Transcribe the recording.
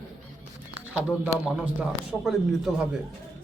সাধন দা, মানস দা সকলে মিলিতভাবে।